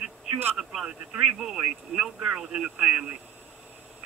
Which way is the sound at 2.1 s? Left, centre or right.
Centre.